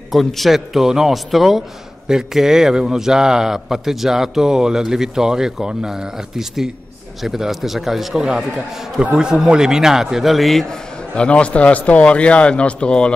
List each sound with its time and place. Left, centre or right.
0.1 s a man's voice: centre
11.1 s a man's voice: left